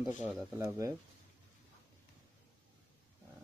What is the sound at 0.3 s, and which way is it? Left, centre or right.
Speech, centre.